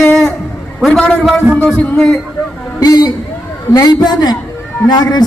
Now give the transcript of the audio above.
ഒരുപാട് ഒരുപാട് സന്തോഷം. ഇന്ന് ഈ ലൈബാന്റെ ഇനാഗ്രേഷൻ.